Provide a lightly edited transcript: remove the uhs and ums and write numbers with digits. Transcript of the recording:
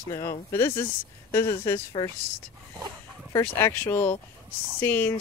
Snow. But this is his first actual scene.